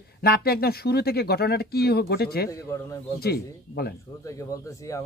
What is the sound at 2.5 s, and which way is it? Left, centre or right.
Speech, centre.